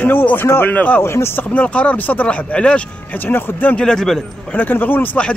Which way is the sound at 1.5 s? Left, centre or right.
Centre.